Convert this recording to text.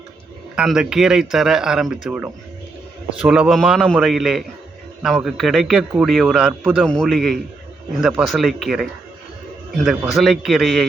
அந்த கீரை தர ஆரம்பித்துவிடும். சுலபமான முறையிலே நமக்கு கிடைக்கக்கூடிய ஒரு அற்புத மூலிகை இந்த பசலைக்கீரை. இந்த பசலைக்கீரையை.